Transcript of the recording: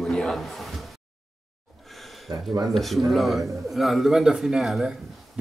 Ogni anno. Dai, domanda finale. La domanda finale.